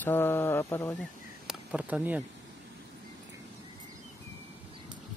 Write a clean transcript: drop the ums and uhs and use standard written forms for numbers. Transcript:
Apa namanya? Pertanian.